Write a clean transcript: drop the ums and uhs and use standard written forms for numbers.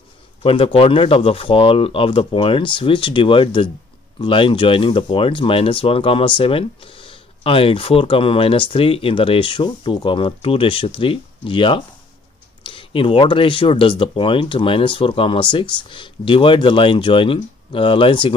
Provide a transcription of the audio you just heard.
Find the coordinate of the fall of the points which divide the line joining the points -1 comma 7 and 4 comma -3 in the ratio 2 comma 2 ratio 3. Yeah. In what ratio does the point -4 comma 6 divide the line joining line segment?